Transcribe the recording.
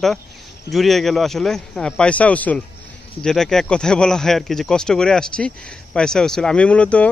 জুড়িয়ে গেল আসলে। পয়সা উসুল, যেটাকে এক কথায় বলা হয় আর কি, যে কষ্ট করে আসছি পয়সা উসুল। আমি মূলত